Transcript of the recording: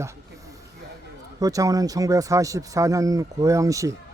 효창원은 1944년 고양시